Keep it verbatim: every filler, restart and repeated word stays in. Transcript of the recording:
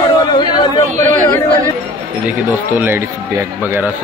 ये देखिए दोस्तों लेडीज बैग वगैरह।